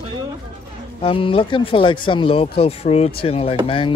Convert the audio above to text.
I'm looking for like some local fruits, you know, like mango.